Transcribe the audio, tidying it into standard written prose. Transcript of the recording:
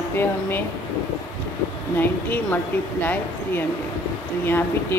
पे हमें 90 मल्टीप्लाई 300, तो यहाँ भी।